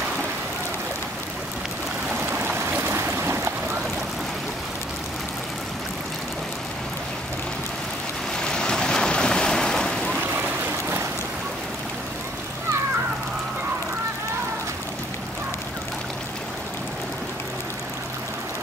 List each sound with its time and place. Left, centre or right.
2.3 s stream: right
8.4 s waves: centre